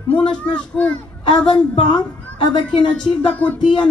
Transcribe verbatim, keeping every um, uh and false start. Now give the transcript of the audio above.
Mund është me shku edhe në bank, edhe kena qilë da kutia.